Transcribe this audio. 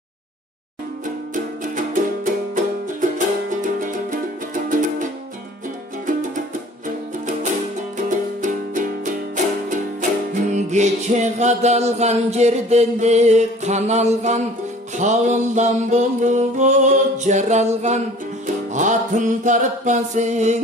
Кече кадалган жерден кан алган, кабылдан болуп жаралган, атын тартпасың.